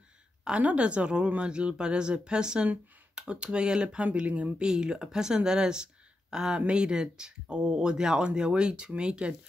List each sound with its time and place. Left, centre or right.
0.5 s speech: right
4.6 s speech: centre